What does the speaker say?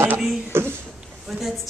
Maybe, but that's.